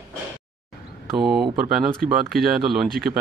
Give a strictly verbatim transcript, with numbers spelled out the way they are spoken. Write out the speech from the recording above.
तो ऊपर पैनल्स की बात की जाए तो लोंजी के।